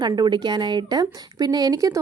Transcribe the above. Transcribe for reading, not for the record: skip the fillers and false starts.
കണ്ടുപിടിക്കാനായിട്ട്. പിന്നെ എനിക്ക്